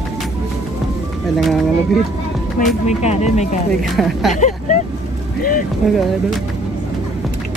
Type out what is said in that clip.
Ay, nangangalabit. May kanin, may kanin. May ano.